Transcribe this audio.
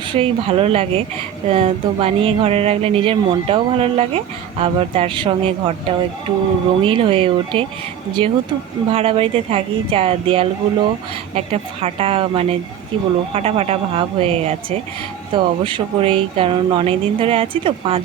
অবশ্যই ভালো লাগে। তো বানিয়ে ঘরে রাখলে নিজের মনটাও ভালো লাগে, আবার তার সঙ্গে ঘরটাও একটু রঙিন হয়ে ওঠে। যেহেতু ভাড়া বাড়িতে থাকি, দেয়ালগুলো একটা ফাটা, মানে কি বলবো, ফাটা ফাটা ভাব হয়ে গেছে। তো অবশ্য করেই, কারণ অনেক দিন ধরে আছি তো, 5।